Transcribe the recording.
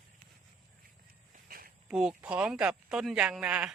ปลูกพร้อมกับต้นยางนา